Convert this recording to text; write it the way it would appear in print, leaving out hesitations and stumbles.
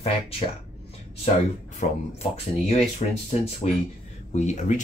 Manufacture. So from Fox in the US, for instance, we originally